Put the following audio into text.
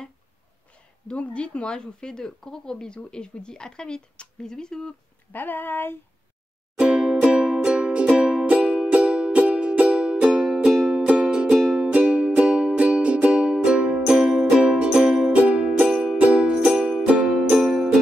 Donc dites-moi, je vous fais de gros gros bisous et je vous dis à très vite. Bisous bisous, bye bye.